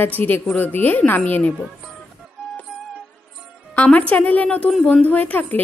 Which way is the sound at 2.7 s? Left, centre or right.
Centre.